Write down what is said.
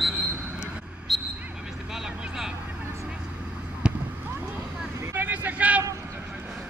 Πάμε στην μπάλα, Κώστα. Δεν είσαι κάπου.